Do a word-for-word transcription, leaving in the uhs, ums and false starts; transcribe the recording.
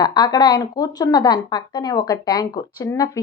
అక్కడ ఆయన కూర్చున్న దాని పక్కనే ఒక ట్యాంకు, చిన్న ఫిష్.